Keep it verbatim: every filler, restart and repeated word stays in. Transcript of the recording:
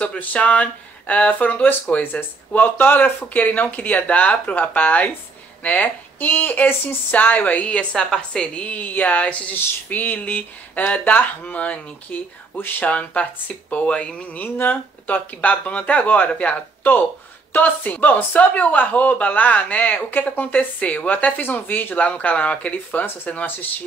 Sobre o Sean, uh, foram duas coisas. O autógrafo que ele não queria dar pro rapaz, né? E esse ensaio aí, essa parceria, esse desfile uh, da Armani, que o Sean participou aí. Menina, eu tô aqui babando até agora, viado. Tô, tô sim. Bom, sobre o arroba lá, né, o que que aconteceu? Eu até fiz um vídeo lá no canal Aquele Fã, se você não assistiu,